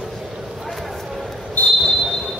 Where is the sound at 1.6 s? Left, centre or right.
Left.